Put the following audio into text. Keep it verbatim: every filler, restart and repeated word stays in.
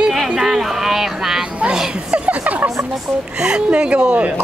なんかもう。